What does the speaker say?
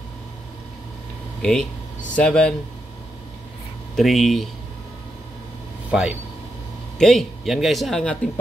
Okay, 7, 3, 5. Okay, yan guys ang ating